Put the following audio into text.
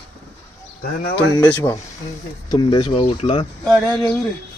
तुंबेश भाऊ, तुंबेश भाऊ उठला. गाडी आली रे.